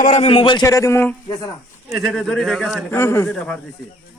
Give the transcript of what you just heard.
আবার আমি মোবাইল ছেড়ে দিমু। এই সাইডে দড়িটা গেছে, যেটা ফার দিছে।